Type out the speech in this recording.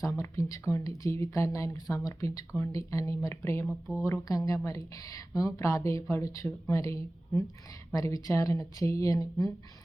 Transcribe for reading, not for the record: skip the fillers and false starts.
సమర్పించుకోండి, జీవితాన్ని ఆయనకి సమర్పించుకోండి అని మరి ప్రేమపూర్వకంగా మరి ప్రాధేయపడుచు మరి విచారణ చెయ్యని.